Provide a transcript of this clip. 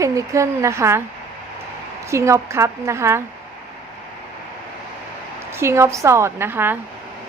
Pentacle นะคะ King of Cup นะคะ King of Swords นะคะ